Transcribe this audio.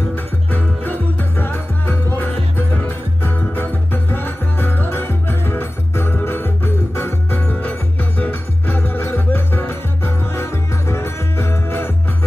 Vamos dançar, cara, bola de frente. Vamos dançar, cara, bola de frente. Agora quero ver quem acompanha minha gente. Agora quero ver quem acompanha minha gente.